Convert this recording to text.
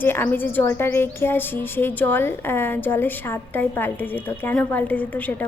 আমি যে জলটা রেখে আসি সেই জলের স্বাদটাই পাল্টে যেত। কেন পাল্টে যেত সেটা।